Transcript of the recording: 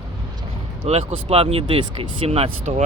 Легкосплавні диски 17-го.